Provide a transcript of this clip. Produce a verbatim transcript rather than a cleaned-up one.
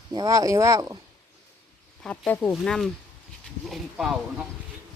อย่าว่าอย่าว่า พัดไปผูนำ ลมเป่าเนาะ